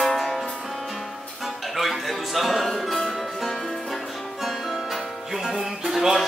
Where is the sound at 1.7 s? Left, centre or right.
Centre.